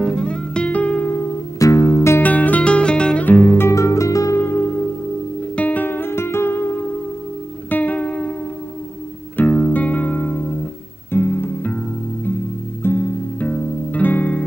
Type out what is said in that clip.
(no speech)